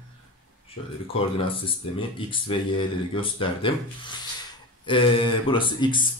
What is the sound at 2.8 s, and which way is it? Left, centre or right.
Speech, centre.